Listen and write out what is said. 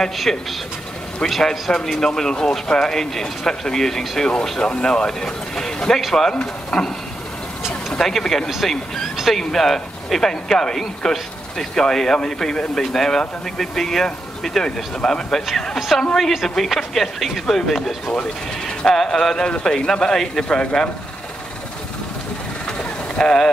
Had ships which had so many nominal horsepower engines. Perhaps they were using seahorses, I've no idea. Next one. Thank you for getting the steam event going, because this guy here, I mean, if we hadn't been there, I don't think we'd be doing this at the moment, but for some reason we couldn't get things moving this morning. And I know the thing, number 8 in the programme.